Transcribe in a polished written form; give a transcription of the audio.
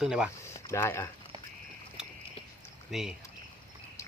รึ่งได้ปะ ได้อ่ะ นี่